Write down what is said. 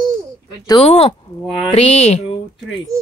Two. One, Three. Two, three.